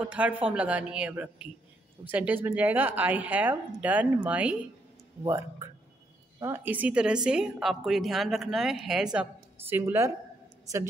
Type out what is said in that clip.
Third form लगानी है work की, तो सेंटेंस बन जाएगा I have done my work. हाँ, इसी तरह से आपको ये ध्यान रखना है, हैज़ आप सिंगुलर सब्जेक्ट।